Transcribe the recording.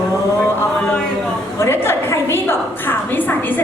เอามาลงโอ้ถ้าเกิดใครไม่แบบขาไม่สั่นนี่แส